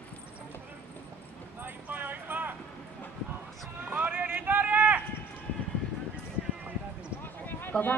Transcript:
5番。